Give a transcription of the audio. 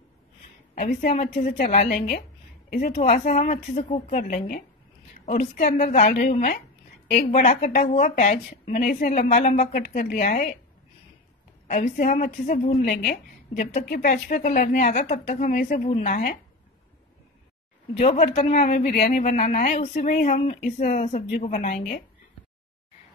अब इसे हम अच्छे से चला लेंगे। इसे थोड़ा सा हम अच्छे से कुक कर लेंगे। और उसके अंदर डाल रही हूँ मैं एक बड़ा कटा हुआ प्याज, मैंने इसे लंबा लंबा कट कर लिया है। अब इसे हम अच्छे से भून लेंगे। जब तक कि प्याज पे कलर नहीं आता तब तक हमें इसे भूनना है। जो बर्तन में हमें बिरयानी बनाना है उसी में ही हम इस सब्जी को बनाएंगे।